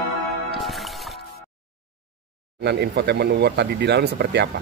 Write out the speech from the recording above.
Infotainment Award tadi di dalam seperti apa?